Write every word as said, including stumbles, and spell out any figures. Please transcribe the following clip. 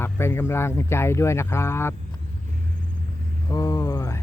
ากเป็นกำลังใจด้วยนะครับ โอ้ย